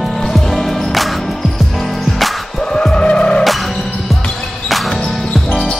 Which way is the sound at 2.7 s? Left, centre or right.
Centre.